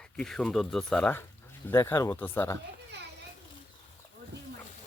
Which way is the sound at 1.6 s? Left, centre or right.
Left.